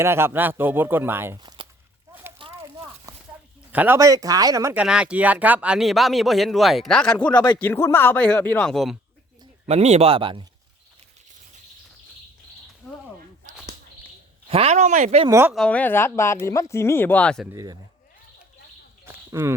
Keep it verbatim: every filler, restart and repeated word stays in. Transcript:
นะครับนะตัวบทกฎหมาย ขันเอาไปขายนะมันก็น่าเกลียดครับ อันนี้บ้ามีบ่เห็นด้วยนะคันคุณเอาไปกินคุณมาเอาไปเหอะพี่น้องผม มันมีบ่บาดนี้ หาหน่อไม้ไปหมกเอาแม่รัดบาทนี่มันสิมีบ่ซั่นเดี๋ยวนี้ อืม